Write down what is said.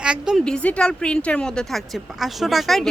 একদম ডিজিটাল প্রিন্টের মধ্যে থাকছে 500 টাকায়।